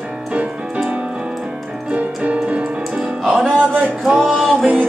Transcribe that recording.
Oh, now they call me.